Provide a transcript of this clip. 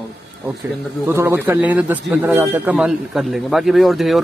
Okay, तो थोड़ा बहुत कर लेंगे, तो 10-15 हजार तक का माल कर लेंगे। बाकी भाई और।